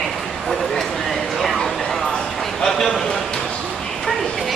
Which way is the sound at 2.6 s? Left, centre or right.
Centre.